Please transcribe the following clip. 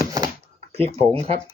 พริกผงครับ